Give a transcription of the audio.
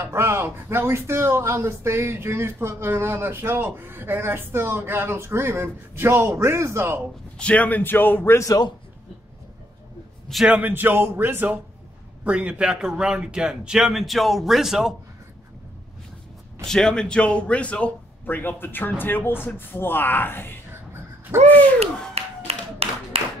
Brown. Now he's still on the stage and he's putting on a show, and I still got him screaming, Joe Rizzo. Jammin' Joe Rizzo. Jammin' Joe Rizzo. Bring it back around again. Jammin' Joe Rizzo. Jammin' Joe Rizzo. Bring up the turntables and fly. Woo!